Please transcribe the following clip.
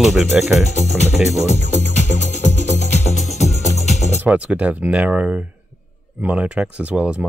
A little bit of echo from the keyboard. That's why it's good to have narrow mono tracks as well as